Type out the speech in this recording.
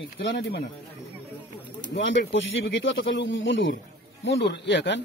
Celana di mana? Lu ambil posisi begitu atau kalau mundur? Mundur, iya kan?